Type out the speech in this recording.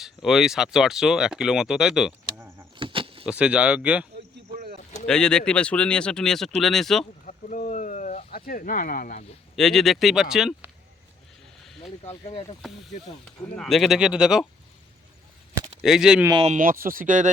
ওই 700-800, 1 কিলো মতো, তাই তো? তো সে যাই হোক গে। এই যে দেখতেই পাচ্ছি, সরে নিয়ে এসো, একটু নিয়ে এসো, তুলে নিয়ে এসো। না না না। এই যে দেখতেই পাচ্ছেন, দেখে দেখে একটু দেখো। এই যে মৎস্য শিকারীরা।